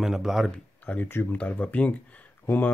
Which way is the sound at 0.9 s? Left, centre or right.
Left.